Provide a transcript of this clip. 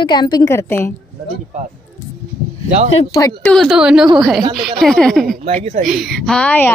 Camping करते हैं नदी के पास जाओ। पट्टू दोनों है। Maggi saggy. हाँ यार।